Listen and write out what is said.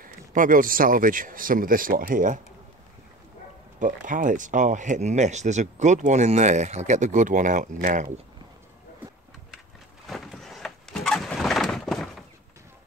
Might be able to salvage some of this lot here, but pallets are hit and miss. There's a good one in there. I'll get the good one out now.